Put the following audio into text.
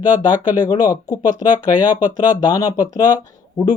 ದಾಖಲೆಗಳು ಹಕ್ಕುಪತ್ರ, ಕ್ರಯಪತ್ರ, ದಾನಪತ್ರ.